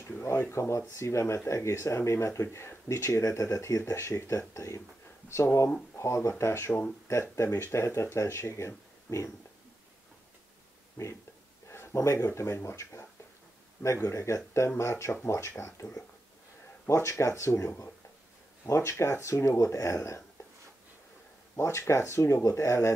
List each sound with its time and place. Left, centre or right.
0.2 s speech: left
11.0 s speech: left
11.7 s a sound: left
12.2 s speech: left
14.0 s speech: left
18.8 s speech: left
21.5 s speech: left